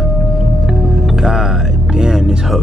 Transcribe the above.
God damn, this hoe.